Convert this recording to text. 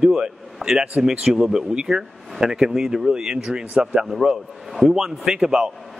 Do it, it actually makes you a little bit weaker, and it can lead to really injury and stuff down the road. We want to think about